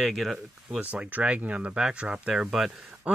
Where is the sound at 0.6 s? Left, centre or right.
Right.